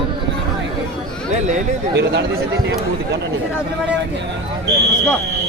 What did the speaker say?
మీరు దడ తీసి దీన్ని ఏం మూతి గంట.